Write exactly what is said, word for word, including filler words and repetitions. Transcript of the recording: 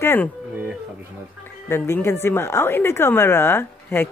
Nee, hab ich nicht. Dann winken Sie mal auch in die Kamera, Herr.